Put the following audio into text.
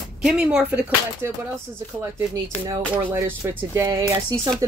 Give me more for the collective. What else does the collective need to know or letters for today? I see something